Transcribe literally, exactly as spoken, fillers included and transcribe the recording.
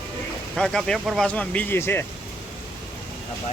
કાકા પેપર વાંચવામાં બીજી છે.